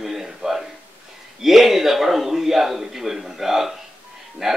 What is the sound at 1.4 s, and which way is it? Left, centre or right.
A man's voice, centre.